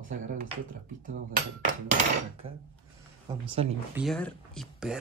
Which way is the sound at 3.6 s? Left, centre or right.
Centre.